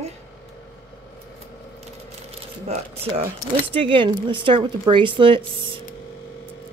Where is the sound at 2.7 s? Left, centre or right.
Right.